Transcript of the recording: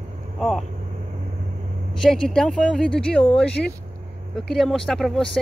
Ó. Gente, então foi o vídeo de hoje. Eu queria mostrar pra vocês.